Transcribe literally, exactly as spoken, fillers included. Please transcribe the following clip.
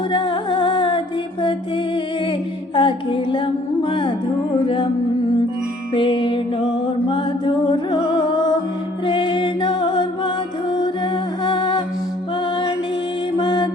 മധുരാധിപതേ അഖിലം മധുരം വേണോർമധുരോ രേണോർമധുരഃ വാണി.